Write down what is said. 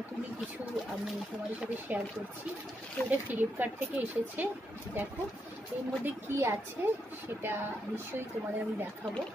কিছু আমি তোমাদের সাথে শেয়ার করছি। তো এটা ফ্লিপকার্ট থেকে এসেছে। দেখো এর মধ্যে কি আছে সেটা নিশ্চয়ই তোমাদের আমি দেখাবো।